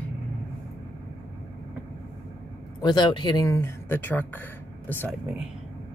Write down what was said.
Without hitting the truck beside me.